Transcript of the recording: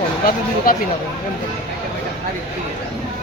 બાકી બીજું કાપી નાખો એમ.